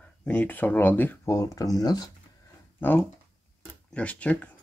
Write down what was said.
We need to solder all the four terminals. Now let's check.